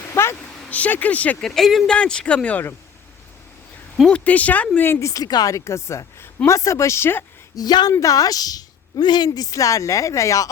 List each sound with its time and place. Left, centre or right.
0.1 s a sound: left
0.7 s speech: left
1.4 s speech: centre
1.9 s speech: centre
4.1 s speech: left
4.9 s a woman's voice: left
5.2 s a woman's voice: left
7.5 s speech: left
7.9 s a woman's voice: left